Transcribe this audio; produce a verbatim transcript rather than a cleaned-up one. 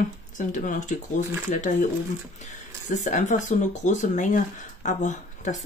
Sind immer noch die großen Blätter hier oben. Es ist einfach so eine große Menge, aber das